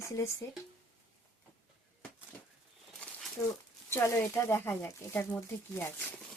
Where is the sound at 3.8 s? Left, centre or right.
Left.